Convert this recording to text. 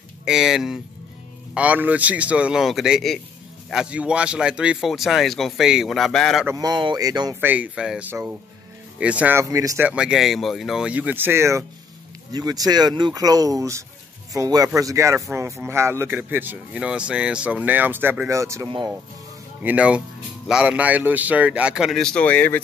and all the little cheap stores alone, cause after you wash it like 3-4 times, it's gonna fade. When I buy it out the mall, it don't fade fast. So it's time for me to step my game up, you know. And you can tell new clothes from where a person got it from how I look at the picture. You know what I'm saying? So now I'm stepping it up to the mall. You know, a lot of nice little shirt. I come to this store every